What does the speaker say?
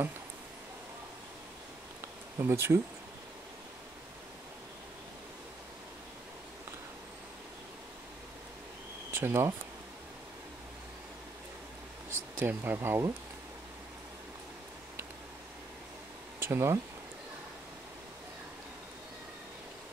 Number 2. Turn off. Standby power. Turn on.